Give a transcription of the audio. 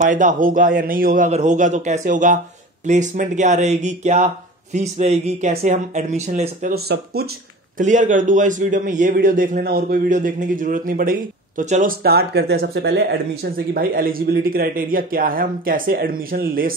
फायदा होगा या नहीं होगा, अगर होगा तो कैसे होगा, प्लेसमेंट क्या रहेगी, क्या फीस रहेगी, कैसे हम एडमिशन ले सकते हैं, तो सब कुछ क्लियर कर दूंगा इस वीडियो में। ये वीडियो देख लेना और कोई वीडियो देखने की जरूरत नहीं पड़ेगी। तो चलो स्टार्ट करते हैं सबसे पहले एडमिशन से कि भाई एलिजिबिलिटी क्राइटेरिया क्या है, हम कैसे एडमिशन ले।